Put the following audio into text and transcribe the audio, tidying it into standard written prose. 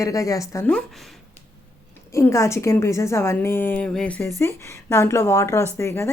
చేస్తాను. ఇంకా chicken pieces అవన్నీ వేసేసి దాంట్లో వాటర్ వస్తాయి కదా.